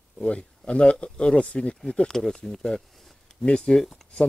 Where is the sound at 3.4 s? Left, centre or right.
Left.